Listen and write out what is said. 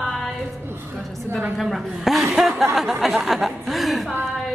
Oh gosh, I said that on camera. 25.